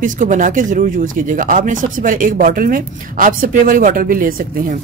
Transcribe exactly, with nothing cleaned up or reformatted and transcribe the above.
इसको बना के ज़रूर यूज़ कीजिएगा। आपने सबसे पहले एक बॉटल में, आप स्प्रे वाली बॉटल भी ले सकते हैं।